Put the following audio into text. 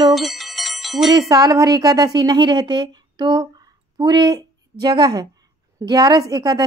लोग पूरे साल भर एकादशी नहीं रहते तो पूरे जगह ग्यारस एकादशी।